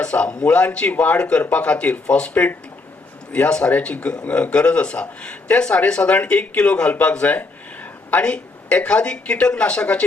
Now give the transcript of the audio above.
आसा, मुळांची वाड करपा खातीर फॉस्फेट ह्या साऱ्याची गरज आसा. ते सारें सादारण 1 किलो घालपाक जाय आनी एखादी किटकनाशकाची.